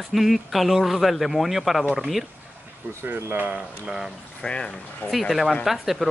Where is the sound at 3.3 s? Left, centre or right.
Right.